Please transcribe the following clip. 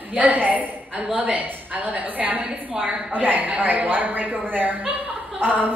Yes. Okay. I love it. I love it. Okay, I'm gonna get some water. Okay, all right, water break over there.